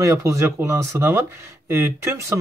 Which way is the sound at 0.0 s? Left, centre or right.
Right.